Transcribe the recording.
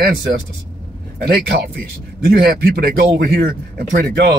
Ancestors, and they caught fish. Then you have people that go over here and pray to God.